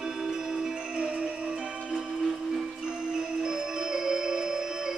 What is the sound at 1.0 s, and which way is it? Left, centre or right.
Music, right.